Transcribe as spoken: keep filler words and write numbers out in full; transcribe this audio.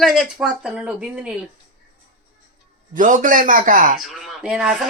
తెచ్చిపోతాను బింది నీళ్ళు. జోకులే మాక. నేను అసలు.